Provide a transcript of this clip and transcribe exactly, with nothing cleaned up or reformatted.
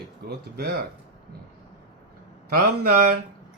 Go to bed. 다음 날.